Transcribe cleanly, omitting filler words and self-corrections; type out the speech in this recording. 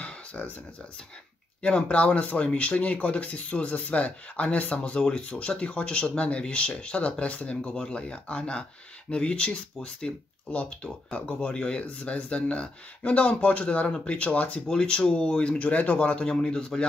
Zvezdane, Zvezdane. Ja imam pravo na svoje mišljenje i kodeksi su za sve, a ne samo za ulicu. Šta ti hoćeš od mene više? Šta da prestanem, govorila je Ana. Ne viči, spusti loptu, govorio je Zvezdan. I onda on počeo da naravno priča o Aci Buliću između redova, ona to njemu nije dozvoljava.